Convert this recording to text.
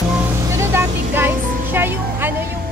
Ito dati guys, siya yung ano yung